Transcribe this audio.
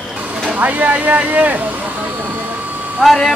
आइए आइए आइए। अरे।